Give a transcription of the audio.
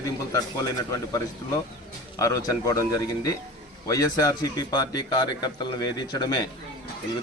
వేధింపులు తట్టుకోలేనటువంటి పరిస్థితుల్లో ఆ రోజు చనిపోవడం జరిగింది. వైఎస్ఆర్సీపీ పార్టీ కార్యకర్తలను వేధించడమే.